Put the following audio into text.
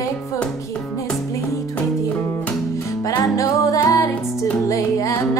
Beg forgiveness, plead with you, but I know that it's too late and